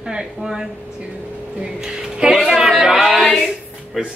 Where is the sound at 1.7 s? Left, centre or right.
Centre.